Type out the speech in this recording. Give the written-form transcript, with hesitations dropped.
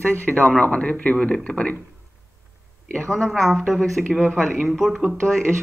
চাই সেটাও আমরা ওখান থেকে প্রিভিউ দেখতে পারি। এখন আমরা আফটার এফেক্টসে কীভাবে ফাইল ইম্পোর্ট করতে হয় এ।